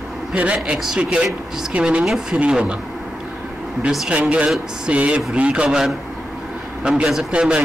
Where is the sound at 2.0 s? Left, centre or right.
Centre.